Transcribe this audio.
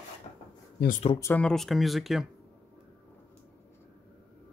Инструкция на русском языке.